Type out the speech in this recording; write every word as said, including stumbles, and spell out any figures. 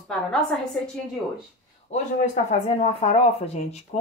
Para a nossa receitinha de hoje. Hoje eu vou estar fazendo uma farofa, gente, com